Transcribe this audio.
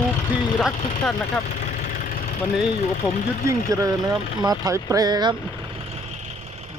ที่รักทุกท่านนะครับ วันนี้อยู่กับผมยุทธยิ่งเจริญนะครับ มาไถเปรครับ